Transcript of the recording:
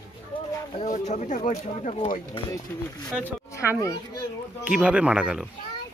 স্বামী। কিভাবে মারা গেল?